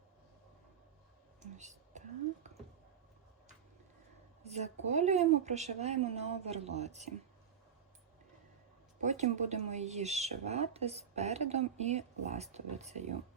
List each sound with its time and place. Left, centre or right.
1.4 s whispering: centre
4.4 s speech: centre
9.0 s speech: centre